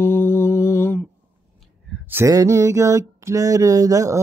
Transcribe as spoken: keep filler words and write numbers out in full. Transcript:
Seni göklerde.